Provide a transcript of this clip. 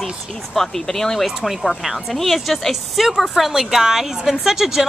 He's fluffy, but he only weighs 24 pounds. And he is just a super friendly guy. He's been such a